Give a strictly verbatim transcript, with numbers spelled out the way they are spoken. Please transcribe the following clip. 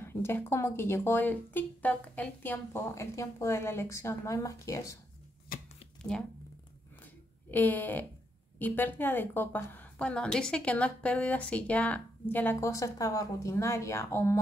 Ya es como que llegó el tic-tac, el tiempo, el tiempo de la elección, no hay más que eso, ¿ya? Eh, y pérdida de copas. Bueno, dice que no es pérdida si ya, ya la cosa estaba rutinaria o